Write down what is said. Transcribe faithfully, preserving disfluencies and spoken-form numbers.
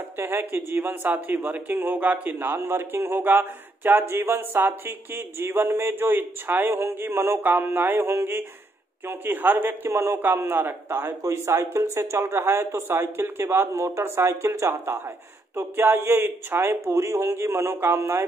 सकते हैं कि जीवन साथी वर्किंग होगा कि नॉन वर्किंग होगा। क्या जीवन साथी की जीवन में जो इच्छाएं होंगी, मनोकामनाएं होंगी, क्योंकि हर व्यक्ति मनोकामना रखता है। कोई साइकिल से चल रहा है तो साइकिल के बाद मोटरसाइकिल चाहता है, तो क्या ये इच्छाएं पूरी होंगी, मनोकामनाएं?